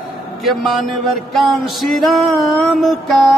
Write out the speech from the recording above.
कि मान्यवर कांशीराम का।